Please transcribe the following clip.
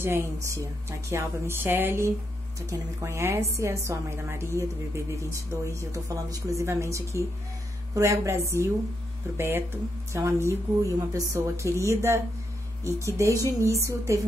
Gente, aqui é a Alba Michele, pra quem não me conhece, é sou a mãe da Maria, do BBB 22, e eu tô falando exclusivamente aqui pro Ego Brasil, pro Beto, que é um amigo e uma pessoa querida e que desde o início teve